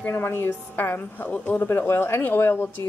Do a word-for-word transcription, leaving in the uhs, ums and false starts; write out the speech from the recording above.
You're gonna wanna use um, a little bit of oil. Any oil will do.